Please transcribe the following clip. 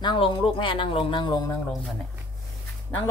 นั่งลงลูกแม่ นั่งลง นั่งลง นั่งลงก่อนเนี่ย นั่งล